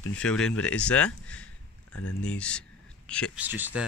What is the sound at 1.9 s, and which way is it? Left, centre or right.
Speech, left.